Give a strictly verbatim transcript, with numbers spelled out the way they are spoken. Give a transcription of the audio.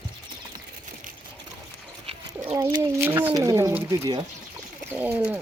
ಅಯ್ಯೋ, ಏನು? ಮುಗ್ದಿದ್ಯಾ? ಏನು?